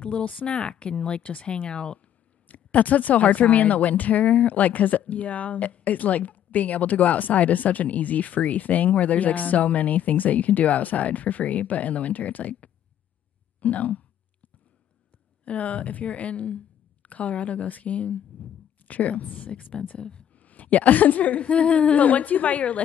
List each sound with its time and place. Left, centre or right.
0.2 s a woman's voice: left
2.4 s a woman's voice: left
15.4 s speech: left
20.3 s a woman's voice: left